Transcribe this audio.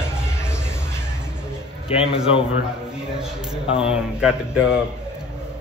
Game is over. Got the dub.